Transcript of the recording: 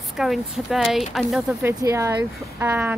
It's going to be another video and